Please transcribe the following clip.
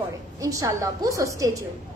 পরে ইনশাআল্লাহ আপু। So stay tuned.